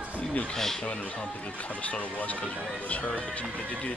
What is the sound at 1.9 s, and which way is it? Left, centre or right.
Speech, left.